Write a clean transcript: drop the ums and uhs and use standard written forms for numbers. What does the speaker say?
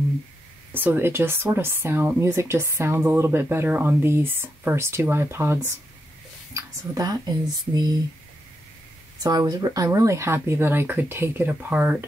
So it just sort of music just sounds a little bit better on these first two iPods. So that is the, so I'm really happy that I could take it apart.